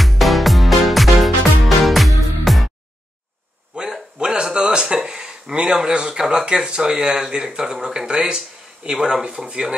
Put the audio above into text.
Buenas a todos, mi nombre es Óscar Blázquez, soy el director de Broken Race y bueno, mi función